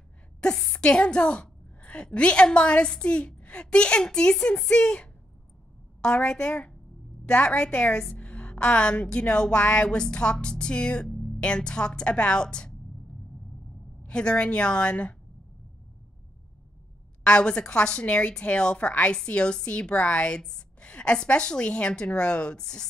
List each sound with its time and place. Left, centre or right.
0.4 s a sound: centre
2.0 s a woman's voice: left
14.0 s a woman's voice: centre
17.2 s a woman's voice: left